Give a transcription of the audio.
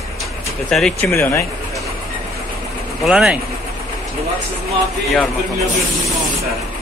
O'tari 2 million, ay. Bular nang? Bular siz maddiy 1 million 400 ming so'm bitadi.